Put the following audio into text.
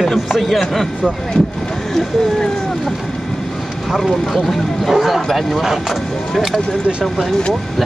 نفسيا. صح. حر والله. بعدني. في حد عنده شنطه هني فوق؟ لا.